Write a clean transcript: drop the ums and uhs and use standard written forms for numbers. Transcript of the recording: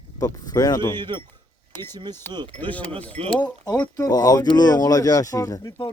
Bak şu yana doğru. Suyu yedik. İçimiz su, dışımız su. O outdoor O avculuğun olacağı şeyler.